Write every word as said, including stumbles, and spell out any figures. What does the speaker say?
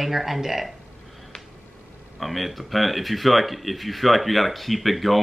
Or end it? I mean, it depends. If you feel like if you feel like you gotta keep it going.